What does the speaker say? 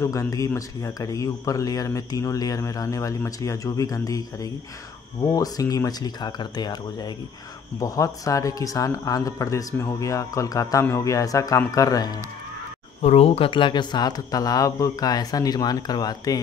जो गंदगी मछलियाँ करेगी, ऊपर लेयर में, तीनों लेयर में रहने वाली मछलियाँ जो भी गंदगी करेगी वो सिंगी मछली खाकर तैयार हो जाएगी। बहुत सारे किसान आंध्र प्रदेश में हो गया, कोलकाता में हो गया, ऐसा काम कर रहे हैं। रोहू कतला के साथ तालाब का ऐसा निर्माण करवाते हैं।